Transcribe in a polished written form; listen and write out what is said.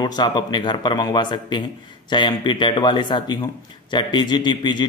Notes आप अपने घर पर मंगवा सकते हैं, चाहे MP TET वाले साथी हों, चाहे TGT PGT।